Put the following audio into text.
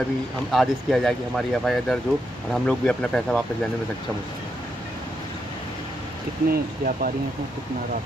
भी हम आदेश किया जाए कि हमारी FIR दर्ज हो और हम लोग भी अपना पैसा वापस लेने में सक्षम हो सकें। कितने व्यापारियों को कितना?